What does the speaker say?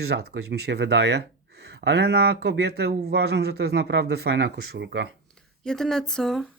Rzadkość mi się wydaje. Ale na kobietę uważam, że to jest naprawdę fajna koszulka. Jedyne co,